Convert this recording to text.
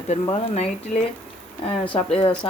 பெரும்பாலும் நைட்டிலே சாப்பிட்டு.